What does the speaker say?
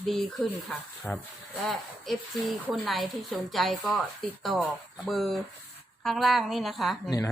ดีขึ้นค่ะ ครับ และ FC คนไหนที่สนใจก็ติดต่อเบอร์ข้างล่างนี่นะคะ นี่นะ